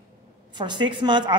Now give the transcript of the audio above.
For 6 months, I